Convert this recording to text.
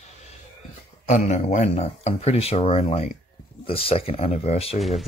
I don't know when. I'm pretty sure we're in like the second anniversary of